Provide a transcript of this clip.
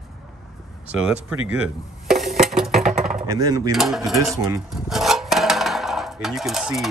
So that's pretty good. And then we move to this one, and you can see